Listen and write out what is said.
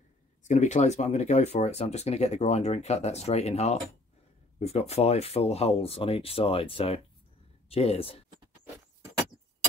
It's going to be close, but I'm going to go for it. So I'm just going to get the grinder and cut that straight in half. We've got 5 full holes on each side, so cheers.